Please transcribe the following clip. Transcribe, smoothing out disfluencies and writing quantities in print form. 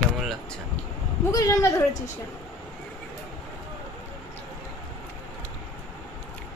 কেমন লাগছে? মুখের সামনে ধরেছিস কেন?